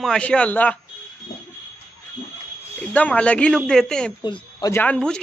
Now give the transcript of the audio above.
माशाअल्लाह, एकदम अलग ही लुक देते हैं फुल। और जानबूझ।